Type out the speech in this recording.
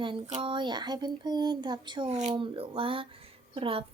งั้นก็อยากให้เพื่อนๆรับชมหรือว่า รับ